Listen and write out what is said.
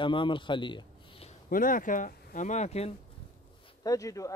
أمام الخلية. هناك أماكن تجد.